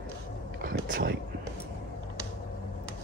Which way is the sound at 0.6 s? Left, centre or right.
Right.